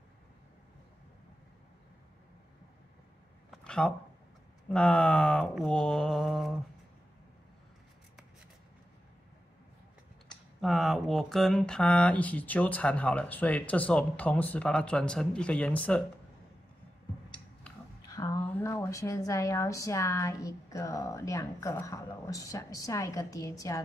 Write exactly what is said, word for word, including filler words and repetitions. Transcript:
好，那我那我跟它一起纠缠好了，所以这时候我们同时把它转成一个颜色。好，那我现在要下一个两个好了，我下下一个叠加。